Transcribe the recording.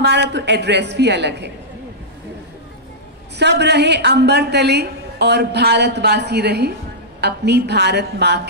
हमारा तो एड्रेस भी अलग है। सब रहे अंबर तले और भारतवासी रहे अपनी भारत माँ।